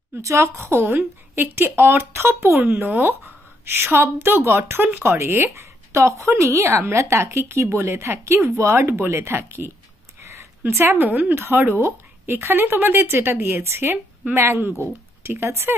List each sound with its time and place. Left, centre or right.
0.2 s a woman's voice: right
0.6 s speech: right
8.7 s speech: right
10.7 s speech: right